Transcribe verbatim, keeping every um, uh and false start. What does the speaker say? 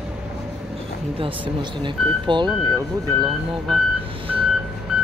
Da se možda neko i polomi, jel bude lomova.